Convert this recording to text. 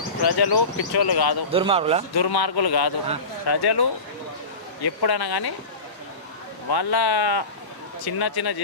ప్రజలు పిచ్చోళ్ళు కాదు, దుర్మార్గులా? దుర్మార్గులు కాదు. ప్రజలు ఎప్పుడైనా కానీ వాళ్ళ చిన్న చిన్న.